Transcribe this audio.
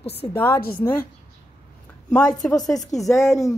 Por cidades, né? Mas se vocês quiserem,